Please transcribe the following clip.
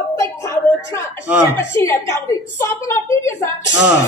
သိက္ခာကိုချ အရှက်မရှိတဲ့ကောင်တွေ စော်ပလာပြီးပြစား။